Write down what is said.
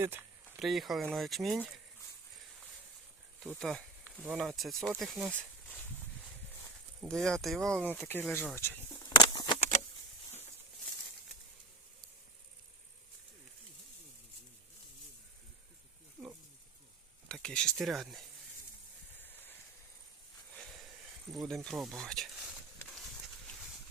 Приїхали на ячмінь. Тут 12 сотих у нас. Дев'ятий вал, ну такий лежачий. Ну, такий шестирядний. Будемо пробувати.